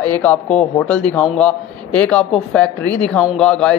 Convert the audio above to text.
एक आपको होटल दिखाऊंगा, एक आपको फैक्ट्री दिखाऊंगा। गाइस।